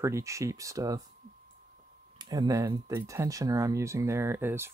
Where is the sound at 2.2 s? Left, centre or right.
Centre.